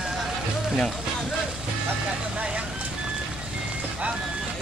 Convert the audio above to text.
ยัง